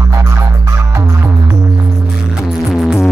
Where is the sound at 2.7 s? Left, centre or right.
Centre.